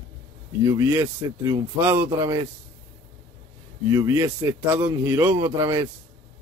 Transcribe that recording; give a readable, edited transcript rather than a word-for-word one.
Y hubiese triunfado otra vez. Y hubiese estado en Girón otra vez.